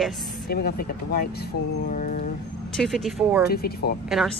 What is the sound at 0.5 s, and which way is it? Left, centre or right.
Speech, left.